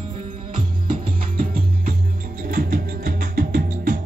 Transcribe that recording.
(no speech)